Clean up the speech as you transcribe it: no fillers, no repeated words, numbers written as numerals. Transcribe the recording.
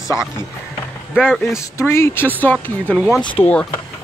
Chisaki. There is 3 Chisakis in one store.